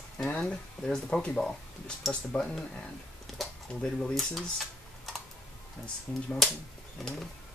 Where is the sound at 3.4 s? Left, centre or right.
Centre.